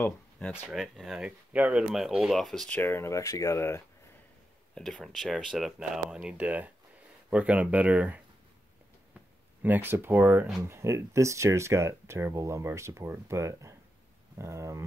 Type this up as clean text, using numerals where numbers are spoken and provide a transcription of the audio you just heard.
Oh, that's right. Yeah, I got rid of my old office chair and I've actually got a different chair set up now. I need to work on a better neck support, and this chair's got terrible lumbar support, but